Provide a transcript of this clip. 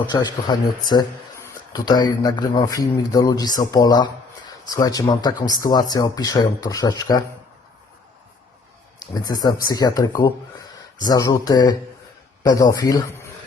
Cześć kochaniutcy. Tutaj nagrywam filmik do ludzi z Opola. Słuchajcie, mam taką sytuację, opiszę ją troszeczkę. Więc jestem w psychiatryku. Zarzuty pedofil.